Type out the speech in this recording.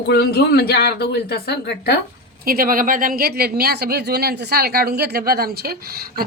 उकळून घेऊ, म्हणजे अर्ध होईल तसं घट्ट. इथे बघा, बदाम घेतलेत मी असं भिजवून, यांचं साल काढून घेतले बदामचे.